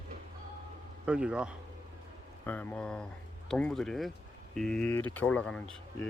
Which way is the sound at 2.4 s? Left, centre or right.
Centre.